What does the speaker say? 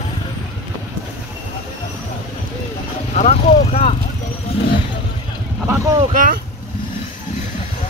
Abakooka. Abakooka.